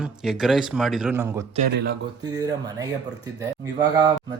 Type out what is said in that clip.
Egg rice ಮಾಡಿದ್ರು, ನಂಗೆ ಗೊತ್ತೇ ಇರಲಿಲ್ಲ. ಗೊತ್ತಿದ್ರೆ ಮನೆಗೆ ಬರ್ತಿದ್ದೆ. ಇವಾಗ.